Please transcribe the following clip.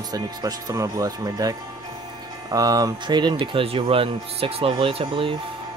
Then you can special summon a Blue Eyes from your deck. Trade in because you run 6 level 8s, I believe.